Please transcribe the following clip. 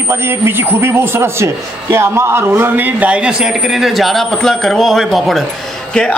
પાછી એક બીજી ખૂબી બહુ સરસ છે કે આમાં આ રોલરની ડાયને સેટ કરીને જાડા પતલા કરવા હોય પાપડ કે.